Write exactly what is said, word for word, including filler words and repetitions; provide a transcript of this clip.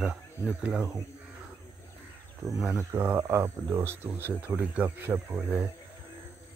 निकला हूँ, तो मैंने कहा आप दोस्तों से थोड़ी गपशप हो जाए।